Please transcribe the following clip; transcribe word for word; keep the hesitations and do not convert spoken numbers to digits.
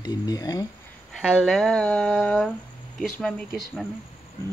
Dini ay. Hello. Kiss mommy, kiss mommy.